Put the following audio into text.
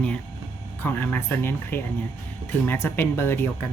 เนี่ย ของ Amazonian Clay อันเนี้ยถึงแม้จะเป็นเบอร์เดียวกัน